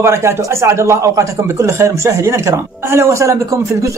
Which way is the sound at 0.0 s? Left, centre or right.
Right.